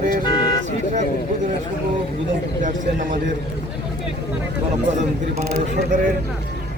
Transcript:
C truck উদ্বোধনের শুভ উদ্বোধন করতে আসছেন আমাদের গণপ্রজাতন্ত্রী বাংলাদেশ সরকারের।